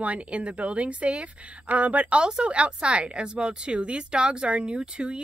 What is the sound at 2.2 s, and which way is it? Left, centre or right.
Speech, right.